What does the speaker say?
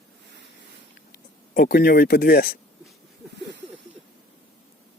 Окуньовий подвес.